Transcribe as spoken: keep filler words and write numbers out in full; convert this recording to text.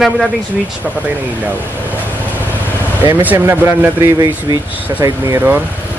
Gamit nating switch, papatay ng ilaw. M S M na brand na three-way switch sa side mirror.